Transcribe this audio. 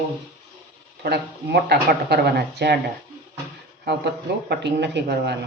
થોડાક મોટા કટ કરવાના, જાડા, હાવ પતલું કટિંગ નથી કરવાનું.